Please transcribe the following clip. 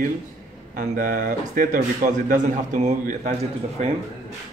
And the stator, because it doesn't have to move, we attach it to the frame.